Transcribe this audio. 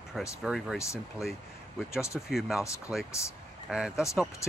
WordPress very, very simply with just a few mouse clicks. And that's not particularly